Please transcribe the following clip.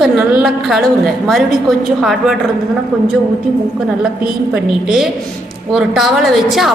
நல்லா கழுவுங்க. மறுபடியும் கொஞ்சம் ஹாட் வாட்டர் இருந்ததுன்னா கொஞ்சம் ஊற்றி மூக்கை நல்லா க்ளீன் பண்ணிவிட்டு ஒரு டவலை வச்சு.